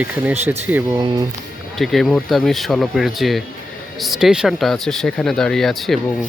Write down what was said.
এখানে এসেছি এবং ঠিক এই মুহূর্তে আমি সলপের যে স্টেশনটা আছে সেখানে দাঁড়িয়ে আছি এবং।